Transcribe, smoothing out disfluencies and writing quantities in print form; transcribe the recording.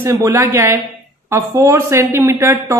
इसमें बोला गया है a 4 centimetre.